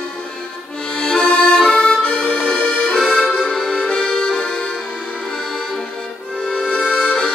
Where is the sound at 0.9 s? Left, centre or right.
Left.